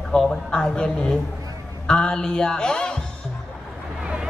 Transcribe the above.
ขอมันอาเฮียหลี อาเลีย เอ๊ะ